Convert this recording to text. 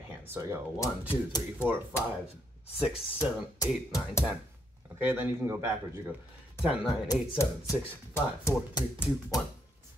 Hands. So I go 1, 2, 3, 4, 5, 6, 7, 8, 9, 10. Okay, then you can go backwards. You go 10, 9, 8, 7, 6, 5, 4, 3, 2, 1.